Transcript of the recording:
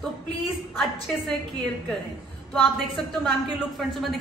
तो प्लीज अच्छे से केयर करें। तो आप देख सकते हो मैम के लुक फ्रंट से मैं।